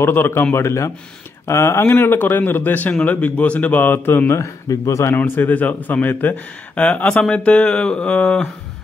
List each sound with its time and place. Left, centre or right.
0.0 s a man's voice: left
0.6 s a man's voice: left
1.9 s a man's voice: left
4.3 s a man's voice: left
5.1 s speech: left; by 8.5 s centre